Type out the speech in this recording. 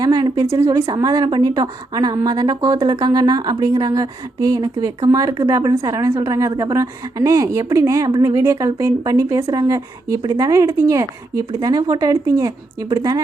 அனுப்பிடுச்சுன்னு சொல்லி சமாதானம் பண்ணிட்டோம். ஆனால் அம்மா தாண்டா கோவத்தில் இருக்காங்கண்ணா அப்படிங்கிறாங்க. டேய் எனக்கு வெக்கமாக இருக்குது அப்படின்னு சரவணன் சொல்கிறாங்க. அதுக்கப்புறம் அண்ணே எப்படிண்ணே அப்படின்னு வீடியோ கால் பண்ணி பேசுகிறாங்க. இப்படி தானே எடுத்தீங்க, இப்படி தானே ஃபோட்டோ எடுத்தீங்க, இப்படி தானே.